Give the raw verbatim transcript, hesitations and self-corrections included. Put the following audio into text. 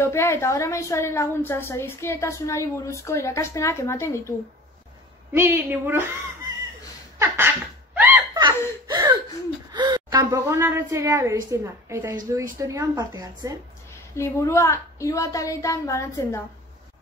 Lopea eta Obra Maisuaren laguntzaz adiskidetasunari buruzko irakaspenak ematen ditu. Niri liburu... Kanpoko narratzailea bereizten da, eta ez du istorioan parte hartzen. Liburua hiru ataletan banatzen da.